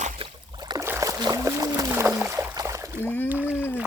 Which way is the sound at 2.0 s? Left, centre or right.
Right.